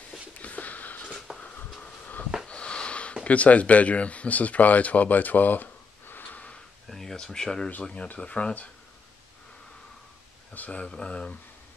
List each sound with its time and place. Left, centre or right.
0.4 s a sound: left
3.3 s speech: left
6.9 s speech: centre; by 8.6 s left
10.5 s speech: left